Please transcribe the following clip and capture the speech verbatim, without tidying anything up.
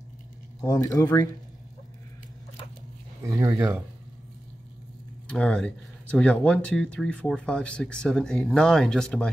Along the ovary. And here we go. Alrighty. So we got one, two, three, four, five, six, seven, eight, nine just in my